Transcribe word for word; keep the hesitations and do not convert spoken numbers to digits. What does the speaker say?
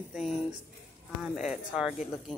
Things. I'm at Target looking.